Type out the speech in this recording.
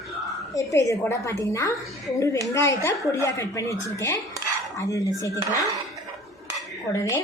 இப்போ இது கூட பார்த்திங்கன்னா ஒரு வெங்காயத்தை பொடியாக கட் பண்ணி வச்சுருக்கேன், அது இதில் சேர்த்துக்கலாம். கூடவே.